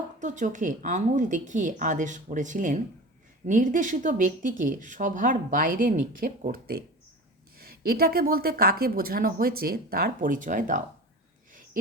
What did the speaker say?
চোখে আঙুল দেখিয়ে আদেশ করেছিলেন নির্দেশিত ব্যক্তিকে সভার বাইরে নিক্ষেপ করতে। এটাকে বলতে কাকে বোঝানো হয়েছে তার পরিচয় দাও।